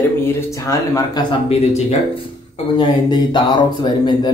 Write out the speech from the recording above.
ഈ ഒരു ചാനൽ മറക്കാൻ സബ് ചെയ്ത് വെച്ചേക്കാം. അപ്പോൾ ഞാൻ എന്റെ ഈ താറോക്സ് വരുമ്പോൾ എന്തായാലും.